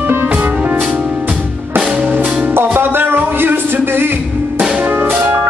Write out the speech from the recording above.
About their own used to be.